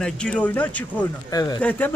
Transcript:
Gir oyna, çık oyna. Evet. Dedim.